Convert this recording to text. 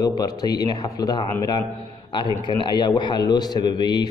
Bartay inay xafladaha camiraan. Arrinkan ayaa waxaa loo sababeeyey.